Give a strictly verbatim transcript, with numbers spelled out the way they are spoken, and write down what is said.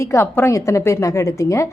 இதுக்கு அப்புறம் எத்தனை பேர் நகை எடுத்தீங்க?